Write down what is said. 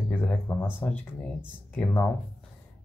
Recebido reclamações de clientes que não.